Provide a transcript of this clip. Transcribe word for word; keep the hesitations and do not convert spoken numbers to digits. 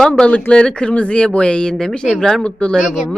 Balıkları kırmızıya boyayın demiş. Ebrar mutluları bulmuş.